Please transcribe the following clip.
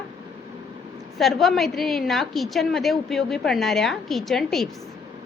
सर्व मैत्रिणींना किचनमध्ये उपयोगी पडणाऱ्या किचन टिप्स.